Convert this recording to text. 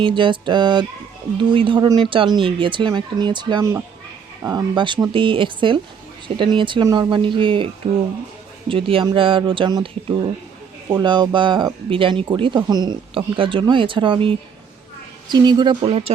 Just দুই ধরনের চাল নিয়ে গিয়েছিলাম। একটা নিয়েছিলাম বাসমতি এক্সেল, সেটা নিয়েছিলাম নর্মালি একটু যদি আমরা রোজার মধ্যে একটু পোলাও বা বিরিয়ানি করি তখনকার জন্য। এছাড়াও আমি চিনিগুঁড়া পোলার চাল।